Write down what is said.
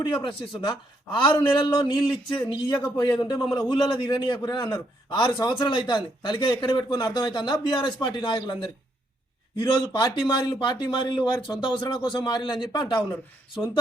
సూటిగా ప్రశ్నిస్తున్నా, 6 నెలల్లో నీళ్ళు ఇయ్యకపోయేది ఉంటే మమ్మల్ని ఊళ్ళలో తిరగనీయకురని అన్నారు. 6 సంవత్సరాలు అవుతుంది. తలికా ఎక్కడ పెట్టుకుని అర్థమవుతుందా బీఆర్ఎస్ పార్టీ నాయకులందరికీ? ఈరోజు పార్టీ మారిలు వారి సొంత అవసరాల కోసం మారిలు అని చెప్పి అంటా ఉన్నారు. సొంత